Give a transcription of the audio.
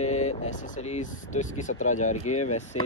Accessories तो इसकी 17,000 की है वैसे।